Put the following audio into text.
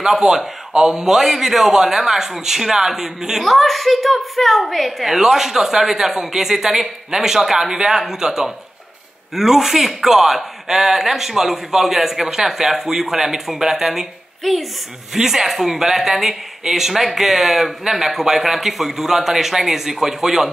Napon. A mai videóban nem más fogunk csinálni, mint lassított felvétel. Lassított felvételt fogunk készíteni, nem is akármivel, mutatom. Lufikkal! Nem sima lufival, ugye ezeket most nem felfújjuk, hanem mit fogunk beletenni? Víz. Vizet fogunk beletenni, és nem megpróbáljuk, hanem ki fogjuk durrantani, és megnézzük, hogy hogyan.